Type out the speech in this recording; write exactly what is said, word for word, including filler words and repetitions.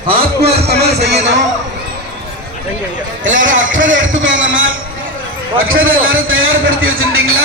ஆத்மார்த்தமா செய்யணும். எல்லாரும் அக்ஷதை எடுத்துக்கோங்கம்மா. அக்ஷதை எல்லாரும் தயார்படுத்தி வச்சிருந்தீங்களா?